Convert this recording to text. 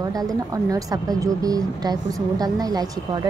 डाल देना और नट्स आपका जो भी ड्राई फ्रूट्स है वो डालना, इलायची पाउडर।